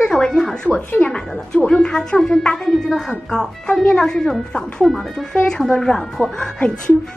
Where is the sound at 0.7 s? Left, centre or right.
Left.